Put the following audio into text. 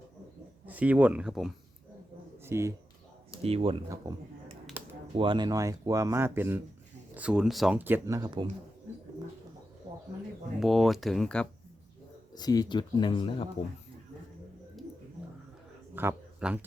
4 โวลต์ครับผม 4 โวลต์ครับผม กลัวหน่อยๆกลัวมาเป็น 027 นะครับผม โบถึงกับ 4.1 นะครับผม ครับหลัง